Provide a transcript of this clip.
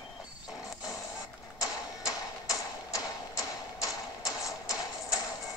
(no speech)